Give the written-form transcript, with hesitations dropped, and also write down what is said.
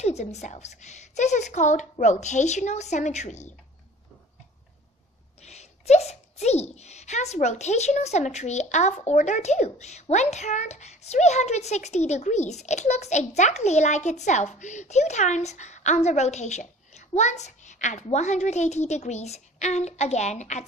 To themselves. This is called rotational symmetry. This Z has rotational symmetry of order 2. When turned 360 degrees, it looks exactly like itself two times on the rotation, once at 180 degrees and again at